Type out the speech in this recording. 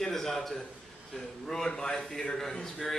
Kid is out to ruin my theater going experience.